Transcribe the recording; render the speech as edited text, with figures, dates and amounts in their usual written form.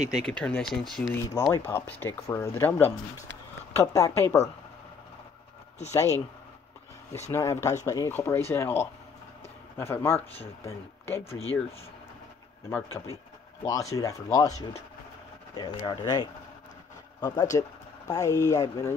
Think they could turn this into the lollipop stick for the Dum-Dums. Cut back paper. Just saying. It's not advertised by any corporation at all. Matter of fact, Marx has been dead for years. The Marx Company. Lawsuit after lawsuit. There they are today. Well, that's it. Bye. I've been.